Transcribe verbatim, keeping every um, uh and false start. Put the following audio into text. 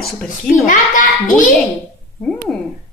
Super quinoa. Muy Espinaca y bien. Mm.